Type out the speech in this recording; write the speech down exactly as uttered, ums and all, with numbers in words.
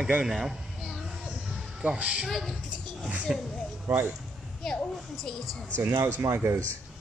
Go now. Yeah. Gosh. I can take your turn, mate. Right. Yeah, all I can take your turn. So now it's my goes.